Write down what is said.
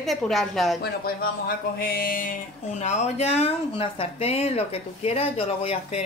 Depurarla. Bueno, pues vamos a coger una olla, una sartén, lo que tú quieras. Yo lo voy a hacer.